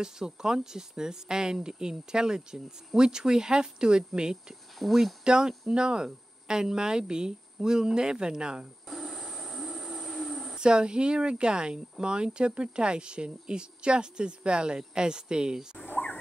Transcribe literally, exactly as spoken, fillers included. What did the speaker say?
Consciousness and intelligence, which we have to admit we don't know and maybe we'll never know. So here again, my interpretation is just as valid as theirs.